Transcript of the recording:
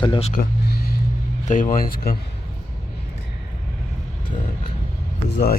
Ляшка тайванська. Так.